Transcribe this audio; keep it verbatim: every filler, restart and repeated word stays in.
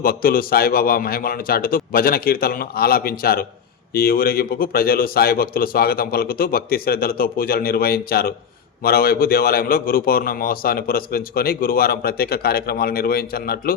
భక్తులు సాయిబాబా మహిమలను చాటుతూ భజన కీర్తనలను ఆలాపించారు. ఈ ఊరేగింపుకు ప్రజలు, సాయి భక్తులు స్వాగతం పలుకుతూ భక్తి శ్రద్ధలతో పూజలు నిర్వహించారు. మరోవైపు దేవాలయంలో గురు పౌర్ణమి మహోత్సవాన్ని పురస్కరించుకొని గురువారం ప్రత్యేక కార్యక్రమాలు నిర్వహించనున్నట్లు.